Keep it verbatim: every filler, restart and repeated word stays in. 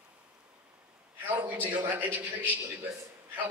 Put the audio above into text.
How do we deal with that educationally, Beth? How